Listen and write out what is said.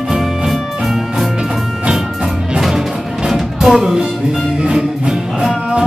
Olusti.